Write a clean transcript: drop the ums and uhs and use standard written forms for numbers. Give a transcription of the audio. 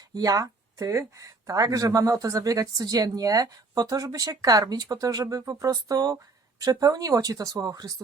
Ja, ty, tak, że mamy o to zabiegać codziennie, po to, żeby się karmić, po to, żeby po prostu przepełniło ci to Słowo Chrystusa.